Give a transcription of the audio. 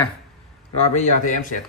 Rồi bây giờ thì em sẽ.